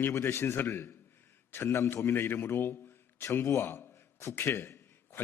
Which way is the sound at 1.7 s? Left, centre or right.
Left.